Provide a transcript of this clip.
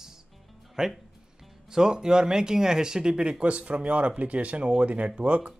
Right? So you are making a HTTP request from your application over the network.